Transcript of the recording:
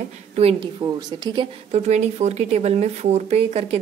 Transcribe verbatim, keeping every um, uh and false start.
Twenty four से, ठीक है। तो ट्वेंटी फोर की टेबल में फोर पे करके।